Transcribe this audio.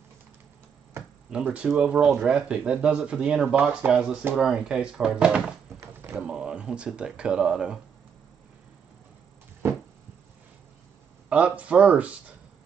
Number 2 overall draft pick. That does it for the inner box, guys. Let's see what our encased cards are. Come on, let's hit that cut auto. Up first,